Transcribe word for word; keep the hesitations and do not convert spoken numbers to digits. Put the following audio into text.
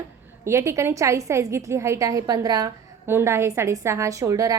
या ठिकाणी चाळीस साईज घेतली, हाईट आहे पंधरा, मुंडा आहे साडेसहा, शोल्डर.